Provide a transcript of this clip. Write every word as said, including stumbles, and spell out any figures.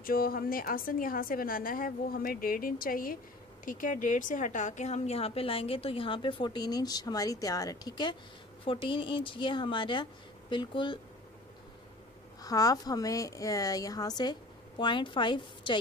जो हमने आसन यहाँ से बनाना है वो हमें डेढ़ इंच चाहिए, ठीक है। डेढ़ से हटा के हम यहाँ पे लाएंगे तो यहाँ पे फोर्टीन इंच हमारी तैयार है, ठीक है। फोर्टीन इंच ये हमारा बिल्कुल हाफ हमें यहाँ से पॉइंट फाइव चाहिए।